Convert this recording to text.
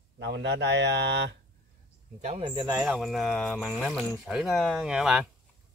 Nào mình lên đây mình chống lên trên đây là mình mằng nó mình xử nó nghe các bạn.